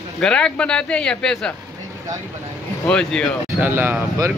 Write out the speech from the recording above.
ग्राहक बनाते हैं या पैसा? नहीं, गाड़ी बनाएंगे। हो जी हो। इंशाअल्लाह।